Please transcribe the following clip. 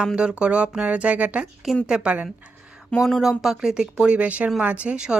দাম দর করেও আপনারা জায়গাটা কিনতে পারেন। মনোরম প্রাকৃতিক পরিবেশের মাঝে।